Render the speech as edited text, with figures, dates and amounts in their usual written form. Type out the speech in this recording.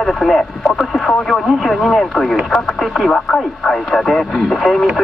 ですね、今年創業22年という比較的若い会社で、精密